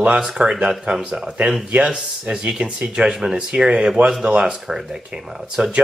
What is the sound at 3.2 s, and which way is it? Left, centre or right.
Speech, centre.